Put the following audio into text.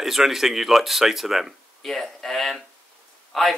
Is there anything you'd like to say to them? Yeah, I